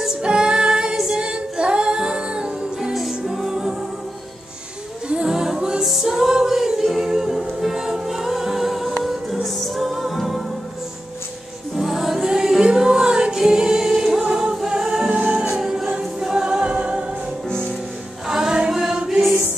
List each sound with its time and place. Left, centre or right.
0.2 s singing: centre
2.9 s music: centre
5.0 s music: centre
11.7 s music: centre
15.1 s music: right
15.5 s choir: centre
18.2 s music: centre